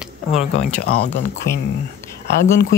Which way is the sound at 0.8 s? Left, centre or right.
Left.